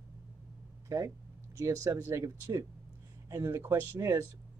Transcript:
Okay, g of 7 is negative 2. And then the question is,